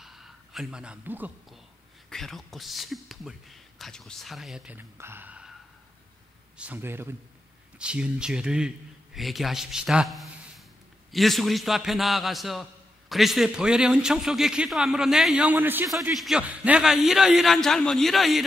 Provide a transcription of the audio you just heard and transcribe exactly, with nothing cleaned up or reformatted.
얼마나 무겁고 괴롭고 슬픔을 가지고 살아야 되는가. 성도 여러분, 지은 죄를 회개하십시다. 예수 그리스도 앞에 나아가서 그리스도의 보혈의 은총 속에 기도함으로 내 영혼을 씻어주십시오. 내가 이러이러한 잘못, 이러이러한